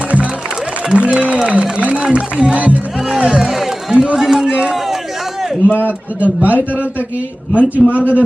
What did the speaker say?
మంగే ఏనా హిస్టరీ ఈరోజు మంగే మా భావితరాలకి మంచి మార్గదర్శి.